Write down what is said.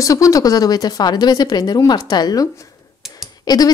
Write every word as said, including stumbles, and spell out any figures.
Questo punto cosa dovete fare? Dovete prendere un martello e dovete